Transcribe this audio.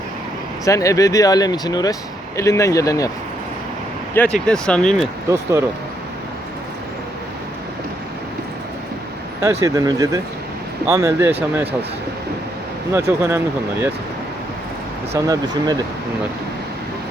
Sen ebedi alem için uğraş, elinden geleni yap. Gerçekten samimi, dosdoğru ol. Her şeyden önce de amelde yaşamaya çalış. Bunlar çok önemli konular gerçekten. İnsanlar düşünmeli bunları.